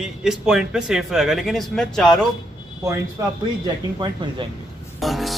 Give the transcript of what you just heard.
इस पॉइंट पे सेफ रहेगा, लेकिन इसमें चारों पॉइंट्स पे आपको ये जैकिंग पॉइंट मिल जाएंगे।